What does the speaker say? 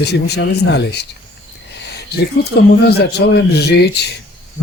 Się musiały znaleźć. Czyli krótko mówiąc, zacząłem żyć.